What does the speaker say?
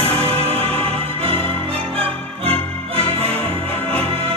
(no speech)